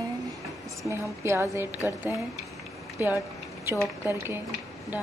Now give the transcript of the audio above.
इसमें हम प्याज ऐड करते हैं, प्याज चॉप करके।